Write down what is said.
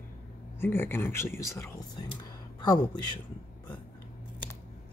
I think I can actually use that whole thing. Probably shouldn't, but.